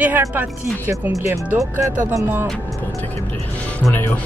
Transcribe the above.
Një herë patike kum ble m'doket edhe ma. Po, ti ke ble. Unë jo.